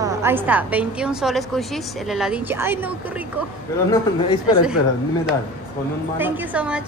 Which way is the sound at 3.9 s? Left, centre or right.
Centre.